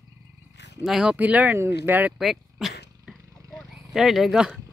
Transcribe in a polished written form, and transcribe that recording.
I hope he learned very quick. There they go.